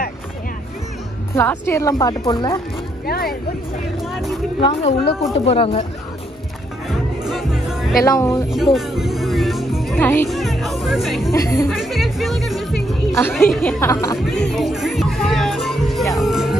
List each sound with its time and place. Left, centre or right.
1.3 s speech: centre
3.1 s speech: left
4.1 s speech: centre
4.6 s speech: centre
6.9 s music: centre
8.0 s speech: centre
8.5 s music: centre
11.3 s speech: centre
11.7 s speech: centre
14.1 s music: centre